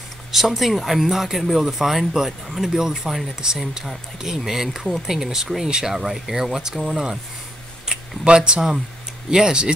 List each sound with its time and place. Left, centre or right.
0.3 s speech: centre
7.8 s a sound: centre
9.3 s speech: centre